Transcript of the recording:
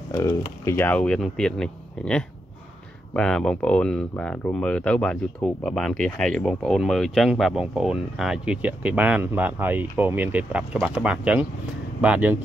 កាយ៉ាវវានឹងទៀតនេះឃើញទេបាទបងប្អូនបាទរួមមើលទៅបាទ YouTube បាទបានគេហែកឲ្យបងប្អូនមើលអញ្ចឹងបាទបងប្អូនអាចជឿជាក់គេបានបាទហើយព័ត៌មានគេប្រាប់ច្បាស់ច្បាស់អញ្ចឹងបាទយើង។